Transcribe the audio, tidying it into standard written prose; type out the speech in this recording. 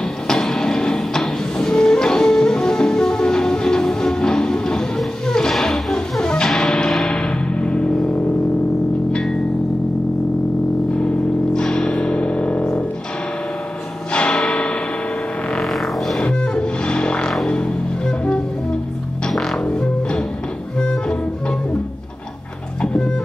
(no speech)